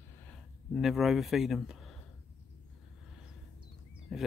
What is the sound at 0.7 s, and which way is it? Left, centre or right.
Speech, centre.